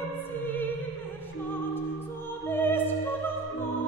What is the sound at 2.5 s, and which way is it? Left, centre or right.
Opera, centre.